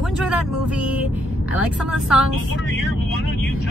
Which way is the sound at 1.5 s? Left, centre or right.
Centre.